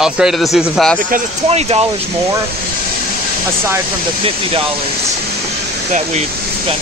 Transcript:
Upgrade to the season pass? Because it's $20 more, aside from the $50 that we've spent.